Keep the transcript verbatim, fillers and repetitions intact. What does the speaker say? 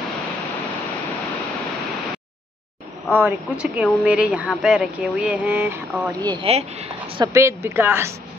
और कुछ गेहूं मेरे यहाँ पे रखे हुए हैं। और ये है सफ़ेद विकास।